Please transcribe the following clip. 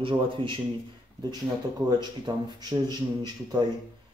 Dużo łatwiej się mi docina to kołeczki tam w przyrżni niż tutaj.